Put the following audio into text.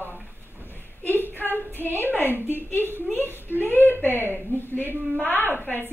Ich kann Themen, die ich nicht lebe, nicht leben mag, weil sie